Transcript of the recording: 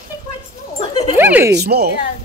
Quite small. Really? Small? Yeah.